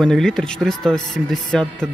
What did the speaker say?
Літр 470.